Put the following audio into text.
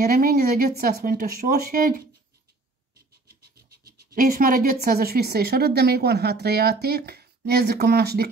Nyeremény, ez egy 500 forintos sorsjegy, és már egy 500-as vissza is adott, de még van hátra játék. Nézzük a második.